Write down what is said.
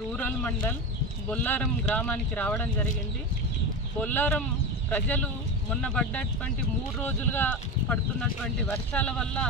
Rural mandal Bollaram గ్రామానికి రావడం జరిగింది. బొల్లారం ప్రజలు మొన్న పడ్డటువంటి 3 రోజులుగా పడుతున్నటువంటి వర్షాల వల్ల